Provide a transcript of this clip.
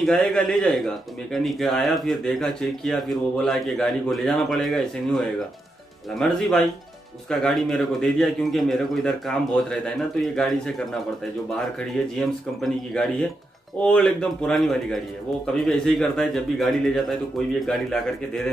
आएगा ले जाएगा। तो मैकेनिक आया, फिर देखा, चेक किया, फिर वो बोला कि गाड़ी को ले जाना पड़ेगा, ऐसे नहीं होएगा। बोला मर्जी भाई, उसका गाड़ी मेरे को दे दिया, क्योंकि मेरे को इधर काम बहुत रहता है ना, तो ये गाड़ी से करना पड़ता है। जो बाहर खड़ी है GMS company की गाड़ी है, और एकदम पुरानी वाली गाड़ी है। वो कभी भी ऐसे ही करता है, जब भी गाड़ी ले जाता है तो कोई भी एक गाड़ी ला करके दे।